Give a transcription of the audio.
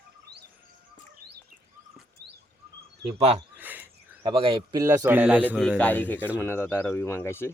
हे पा, हा बघा, हे पिल्ल सोडायला आले. ती काळी खेकड म्हणत होता रवी मागाशी.